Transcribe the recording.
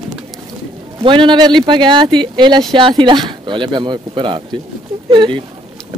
Vuoi non averli pagati e lasciati là? Però li abbiamo recuperati, quindi.